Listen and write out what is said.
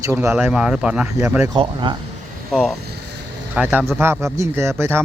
ชนกับอะไรมาหรือเปล่านะยังไม่ได้เคาะนะฮะก็ ขายตามสภาพครับยิ่งแต่ไปทำ